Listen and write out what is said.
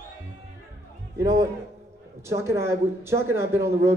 You know what? Chuck and I have been on the road.